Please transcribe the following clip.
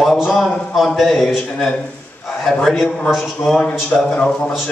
I was on days, and then I had radio commercials going and stuff in Oklahoma City.